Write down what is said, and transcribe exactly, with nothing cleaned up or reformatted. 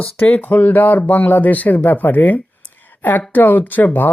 Stake holder বাংলাদেশের ব্যাপারে, একটা হচ্ছে ভারত।